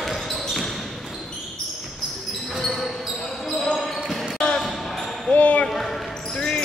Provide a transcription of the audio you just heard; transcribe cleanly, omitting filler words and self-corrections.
4, 3.